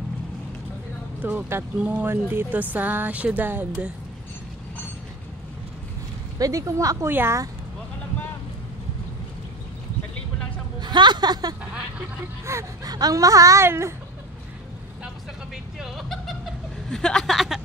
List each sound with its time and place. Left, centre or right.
1.2 s speech: right
2.0 s a sound: right
6.3 s speech: right
7.1 s a sound: right
10.8 s a woman's voice: right
12.5 s speech: right
12.8 s speech: right
15.5 s a sound: centre
16.9 s speech: centre